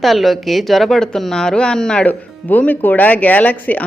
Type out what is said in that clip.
ప్రాంతాల్లోకి జొరబడుతున్నారు అన్నాడు. భూమి కూడా గ్యాలక్సీ.